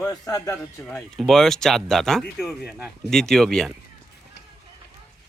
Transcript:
বয়স 4 দাঁত হচ্ছে ভাই। বয়স 4 দাঁত, হ্যাঁ? দ্বিতীয় বিয়ান, হ্যাঁ। দ্বিতীয় বিয়ান।